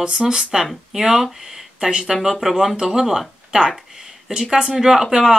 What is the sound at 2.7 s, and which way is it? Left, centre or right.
Speech, right.